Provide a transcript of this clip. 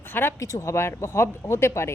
খারাপ কিছু হতে পারে।